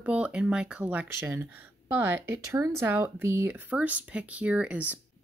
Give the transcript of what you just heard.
In my collection, but it turns out the first pick here is